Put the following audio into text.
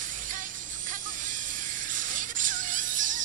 大気の加護。